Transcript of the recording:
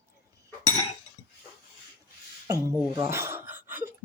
Ang mura.